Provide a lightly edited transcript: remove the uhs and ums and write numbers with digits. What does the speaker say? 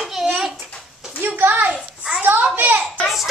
You guys, stop it!